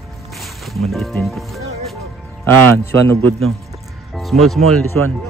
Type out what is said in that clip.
Maliit din to. Ah, this one no good, no. Small, small, this one.